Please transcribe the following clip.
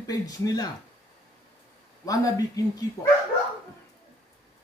Page nila. Wannabe Kimchi po.